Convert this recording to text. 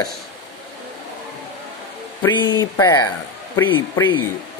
Prepare, pre, pre.